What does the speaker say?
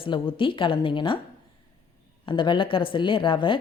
ஊற்றி கலந்திங்கன்னா அந்த வெள்ளைக்கரைசல்லே ரவை,